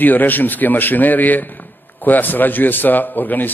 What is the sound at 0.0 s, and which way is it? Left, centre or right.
A man's voice, left.